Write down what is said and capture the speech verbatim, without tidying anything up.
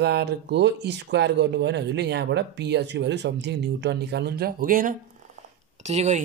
हजारको स्क्वायर गर्नुभयो भने हजुरले यहाँबाट पिएचको value something newton निकाल्नुहुन्छ, हो कि होइन? त्यसै गरी।